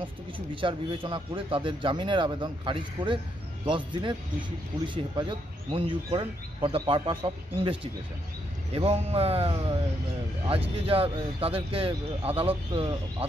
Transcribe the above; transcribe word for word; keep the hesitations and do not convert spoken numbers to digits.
সমস্ত কিছু বিচার বিবেচনা করে তাদের জামিনের আবেদন খারিজ করে দশ দিনের পুলিশি- পুলিশি হেফাজত মঞ্জুর করেন for the purpose of investigation. এবং আহ, আজকে যা আহ, তাদেরকে আদালত আহ,